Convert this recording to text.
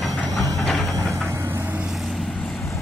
(no speech)